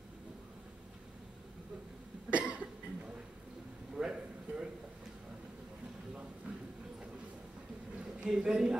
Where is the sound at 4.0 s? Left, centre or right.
Centre.